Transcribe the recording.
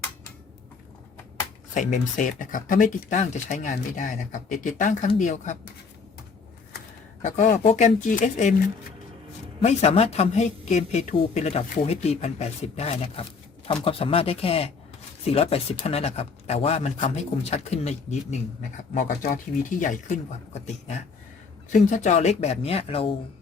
ใส่ mem save นะครับ ถ้าไม่ติดตั้งจะใช้งานไม่ได้นะครับ ติดตั้งครั้งเดียวครับ แล้วก็โปรแกรม GSM ไม่สามารถทำให้เกม Play 2 เป็นระดับ Full HD 1080 ได้นะครับทำความสามารถได้แค่ 480 เท่านั้นแหละครับ แต่ว่ามันทำให้คมชัดขึ้นมาอีกนิดหนึ่งนะครับ เหมาะกับจอทีวีที่ใหญ่ขึ้นกว่าปกตินะ ซึ่งถ้าจอเล็กแบบนี้เรา